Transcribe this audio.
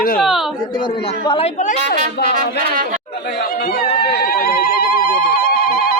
যেতে পারবি না। পলাই পলাই।